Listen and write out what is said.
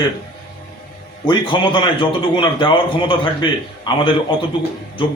ওই ক্ষমতা নাই, যতটুকু ওনার দেওয়ার ক্ষমতা থাকবে আমাদের অতটুকু যোগ্য।